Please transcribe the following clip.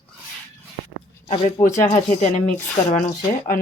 આપણે પોચા હાથે તેને મિક્સ કરવાનું છે. અને